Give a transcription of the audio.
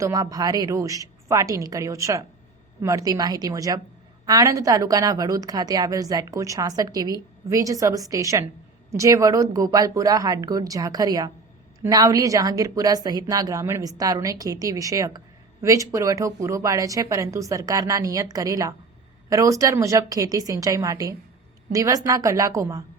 ભારે રોષ ફાટી નીકળ્યો છે. મળતી માહિતી મુજબ, આણંદ તાલુકાના વડોદ ખાતે આવેલ ઝેટકો 66 કેવી વીજ સબ સ્ટેશન, જે વડોદ, ગોપાલપુરા, હાટગોટ, ઝાખરિયા, નાવલી, જહાંગીરપુરા સહિતના ગ્રામીણ વિસ્તારોને ખેતી વિષયક વીજ પુરવઠો પૂરો પાડે છે, પરંતુ સરકારના નિયત કરેલા રોસ્ટર મુજબ ખેતી સિંચાઈ માટે દિવસના કલાકોમાં.